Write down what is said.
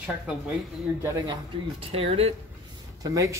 Check the weight that you're getting after you've tared it to make